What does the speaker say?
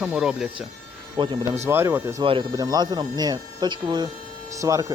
Робляться. Потім будемо зварювати, зварювати будемо лазером, не точковою сваркою.